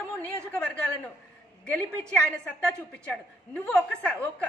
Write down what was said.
నియోజకవర్గాలను గెలిపించి ఆయన సత్తా చూపించాడు. నువ్వు ఒక